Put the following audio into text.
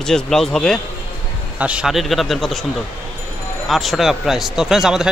Gorgeous blouse হবে। আর শাড়ির getup দেন কত সুন্দর, 800 টাকা প্রাইস। তো ফ্রেন্ডস, আমাদের।